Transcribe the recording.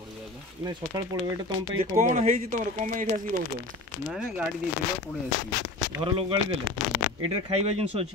ନାଇଁ, ସକାଳେ ପଳେଇବ। ଏଇଟା ତମ ପାଇଁ। ଯେ କଣ ହେଇଛି ତମର? କଣ ପାଇଁ ଏଇଠି ଆସିକି ରହୁଛ? ନାଇଁ, ଗାଡ଼ି ଦେଇଥିଲେ, ପଳେଇ ଆସିଲି। ଘର ଲୋକ ଗାଳି ଦେଲେ। ଏଇଟାରେ ଖାଇବା ଜିନିଷ ଅଛି।